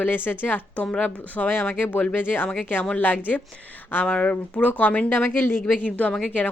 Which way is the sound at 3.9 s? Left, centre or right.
Left.